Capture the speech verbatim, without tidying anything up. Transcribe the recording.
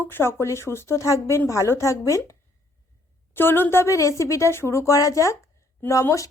সকলে সুস্থ থাকবেন, ভালো থাকবেন। চলুন তবে রেসিপিটা শুরু করা যাক। নমস্কার।